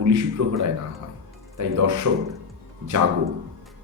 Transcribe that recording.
পুলিশি প্রহরায় না হয়। তাই দর্শক, জাগো।